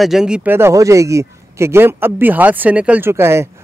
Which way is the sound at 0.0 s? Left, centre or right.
Centre.